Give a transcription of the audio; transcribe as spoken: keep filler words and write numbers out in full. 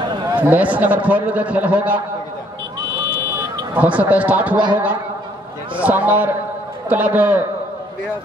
Match number four में जो खेल होगा, हो सकता है स्टार्ट हुआ होगा। शानदार क्लब।